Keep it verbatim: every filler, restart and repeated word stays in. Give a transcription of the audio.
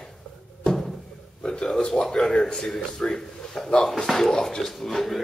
But uh, let's walk down here and see these three. Knock the steel off just a little bit.